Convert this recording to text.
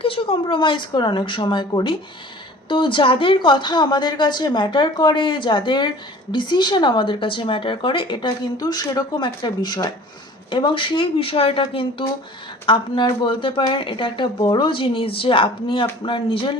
কিছু কম্প্রোমাইজ করে অনেক সময় করি। তো যাদের কথা আমাদের কাছে ম্যাটার করে, যাদের ডিসিশন আমাদের কাছে ম্যাটার করে, এটা কিন্তু সেরকম একটা বিষয়। এবং সেই বিষয়টা কিন্তু আপনার বলতে পারেন এটা একটা বড় জিনিস যে আপনি আপনার নিজের।